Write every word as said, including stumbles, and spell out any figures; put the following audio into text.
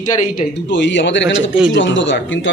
এইটার এইটাই দুটো এই আমাদের এখানে তো আচ্ছা, এই দুটো। প্রচুর অন্ধকার কিন্তু।